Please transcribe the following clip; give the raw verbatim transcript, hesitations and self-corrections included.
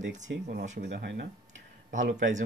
দেখছি, কোনো অসুবিধা হয় না, ভালো প্রাইসের।